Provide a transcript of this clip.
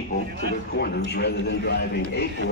People to their corners rather than driving a